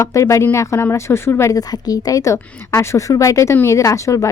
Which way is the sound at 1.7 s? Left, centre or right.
Left.